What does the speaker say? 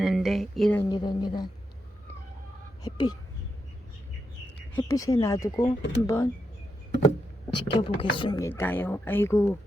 근데 이런 햇빛에 놔두고 한번 지켜보겠습니다요. 아이고.